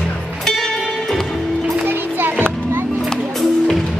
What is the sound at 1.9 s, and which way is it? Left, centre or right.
Children playing, right.